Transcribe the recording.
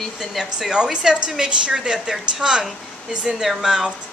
The neck. So you always have to make sure that their tongue is in their mouth.